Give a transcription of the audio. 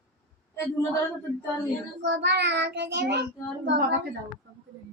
এই ধুনো ধরে তো দিতে পারবি। গোবর আমাকে দেবে। বাবাকে দাও, বাবাকে দাও।